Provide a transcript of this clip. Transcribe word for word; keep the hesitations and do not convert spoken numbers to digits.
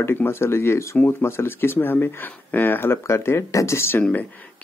Muscle, ये smooth muscles किस में हमें हेल्प करते हैं? डाइजेशन में।